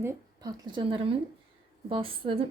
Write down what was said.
Patlıcanlarımı bastırdım.